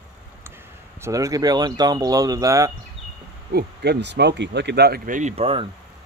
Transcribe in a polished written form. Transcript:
So there's gonna be a link down below to that. Ooh, good and smoky. Look at that baby burn.